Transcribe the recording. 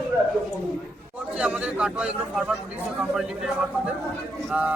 করছি আমাদের Katwa agro farmer producer company লিমিটেডের মারফতে।